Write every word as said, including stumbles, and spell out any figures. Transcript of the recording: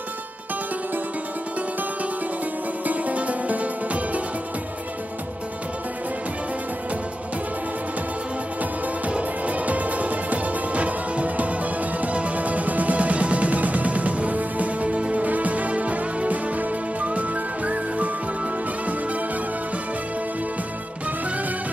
(no speech)